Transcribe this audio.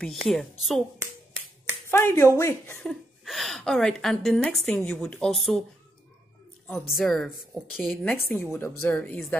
Be here. So find your way. All right, and the next thing you would also observe, okay, next thing you would observe is that